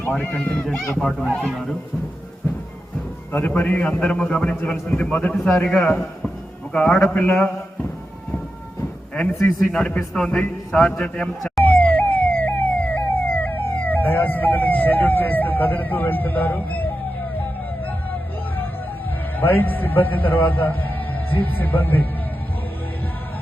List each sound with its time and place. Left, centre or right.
0.1 s a man's voice: centre
3.3 s a man's voice: left
9.1 s a man's voice: centre
11.6 s emergency vehicle: left
19.4 s a man's voice: left